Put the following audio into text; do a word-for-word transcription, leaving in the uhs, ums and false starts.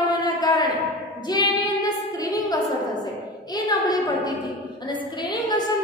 કારણે જે એની અંદર સ્ક્રીનિંગ અસર થશે એ નબળી પડતી હતી અને સ્ક્રીનિંગ અસર.